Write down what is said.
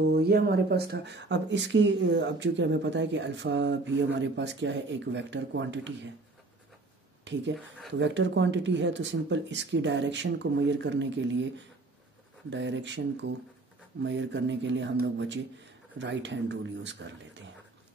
तो ये हमारे पास था। अब इसकी, अब चूँकि हमें पता है कि अल्फ़ा भी हमारे पास क्या है, एक वेक्टर क्वांटिटी है, ठीक है। तो वेक्टर क्वांटिटी है तो सिंपल इसकी डायरेक्शन को मेज़र करने के लिए, हम लोग बच्चे right hand rule use कर लेते हैं।